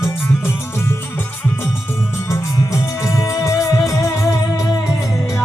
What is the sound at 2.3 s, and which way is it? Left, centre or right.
Music, left.